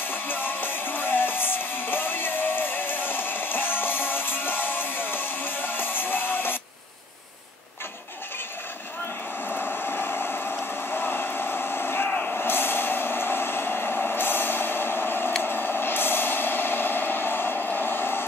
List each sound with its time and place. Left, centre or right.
0.0 s music: left
9.6 s a sound: left
12.1 s vehicle: left
12.4 s vehicle: left